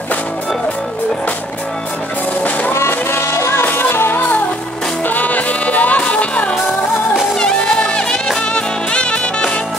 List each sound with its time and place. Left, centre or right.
2.7 s music: left
3.6 s music: left
4.2 s music: left
7.3 s music: centre